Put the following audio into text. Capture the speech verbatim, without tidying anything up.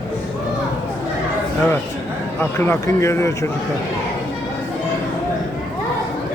Evet. Akın akın geliyor çocuklar.